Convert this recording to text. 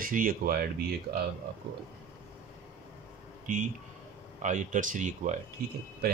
Tertiary acquired भी एक आपको TI tertiary acquired, ठीक है।